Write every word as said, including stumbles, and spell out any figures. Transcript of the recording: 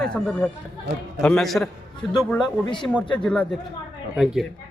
ಈ ಸಂದರ್ಭ ಹೇಳ್ತೀನಿ. ತಮ್ಮ ಹೆಸರು? ಸಿದ್ದು ಬುಳ್ಳ, ಒಬಿಸಿ ಮೋರ್ಚಾ ಜಿಲ್ಲಾಧ್ಯಕ್ಷ. Thank you.